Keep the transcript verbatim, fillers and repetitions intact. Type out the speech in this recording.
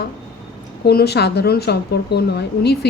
কোনো সাধারণ সম্পর্ক নয়। উনি।